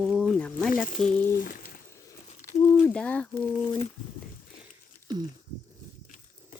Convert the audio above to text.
Na malaki. Dahon.